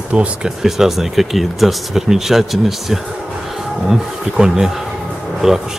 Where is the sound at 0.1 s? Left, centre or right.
Centre.